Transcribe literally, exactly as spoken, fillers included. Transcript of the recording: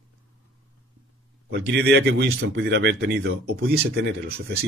Cualquier idea que Winston pudiera haber tenido o pudiese tener en lo sucesivo.